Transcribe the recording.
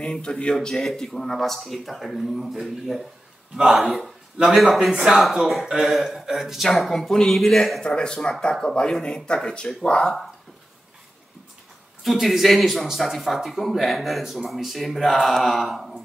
Di oggetti con una vaschetta per le minuterie varie. L'aveva pensato diciamo componibile attraverso un attacco a baionetta che c'è qua. Tutti i disegni sono stati fatti con Blender, insomma mi sembra.